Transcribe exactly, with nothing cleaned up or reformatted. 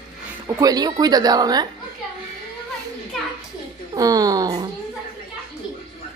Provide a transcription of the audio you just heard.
O coelhinho cuida dela, né? O coelhinho vai ficar aqui. Hum. O coelhinho vai ficar aqui.